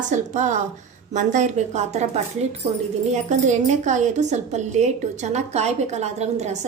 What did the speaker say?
ಸ್ವಲ್ಪ ಮಂದ ಇರಬೇಕು, ಆ ಥರ ಬಟ್ಲಿಟ್ಕೊಂಡಿದ್ದೀನಿ. ಯಾಕಂದರೆ ಎಣ್ಣೆ ಕಾಯೋದು ಸ್ವಲ್ಪ ಲೇಟು, ಚೆನ್ನಾಗಿ ಕಾಯಬೇಕಲ್ಲ, ಅದ್ರಾಗ ಒಂದು ರಸ.